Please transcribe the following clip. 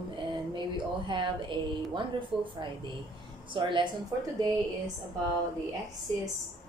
And may we all have a wonderful Friday. So our lesson for today is about the axis.